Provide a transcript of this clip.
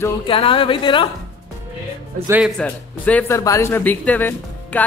जो क्या नाम है भाई तेरा? ज़ुहैब सर। ज़ुहैब सर बारिश में भीगते हुए।